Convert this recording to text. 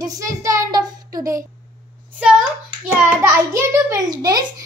This is the end of today. So yeah, the idea to build this.